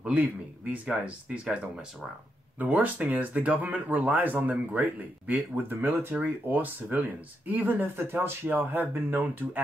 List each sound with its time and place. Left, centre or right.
0.0 s speech: right
8.5 s speech: right